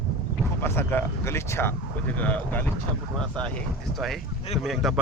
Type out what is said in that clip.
खूप असा गलिच्छा म्हणजे गालिच्छा पूर्ण असा आहे, दिसतो आहे. तुम्ही एकदा.